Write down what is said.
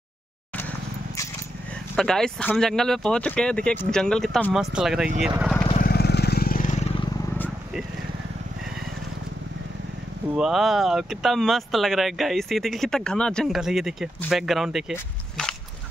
तो गाइस हम जंगल में पहुंच चुके हैं। देखिए जंगल कितना मस्त लग रहा है ये। वाह कितना मस्त लग रहा है गाइस। ये देखिए कितना घना जंगल है। ये देखिए बैकग्राउंड देखिए।